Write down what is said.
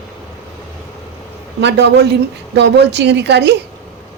আমার ডবল ডিম, ডবল চিংড়ি কারি।